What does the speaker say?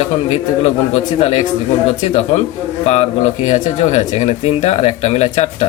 যখন ভিত্তিগুলো গুণ করছি, তাহলে এক্স গুণ করছি, তখন পাওয়ারগুলো কী হয়েছে? যোগ হয়েছে। এখানে তিনটা আর একটা মিলে চারটা।